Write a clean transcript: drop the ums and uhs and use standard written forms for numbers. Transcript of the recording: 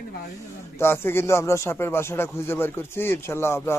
তো আজকে কিন্তু আমরা সাপের বাসাটা খুঁজে বের করছি। ইনশাল্লাহ আমরা।